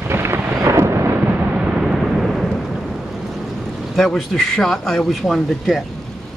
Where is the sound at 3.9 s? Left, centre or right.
Centre.